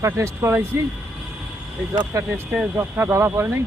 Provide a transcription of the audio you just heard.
Test করাইছি, এই যক্ষ্মা টেস্টে যক্ষ্মা ধরা পড়ে নাই।